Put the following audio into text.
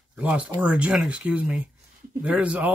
Lost Origin, excuse me. There's all.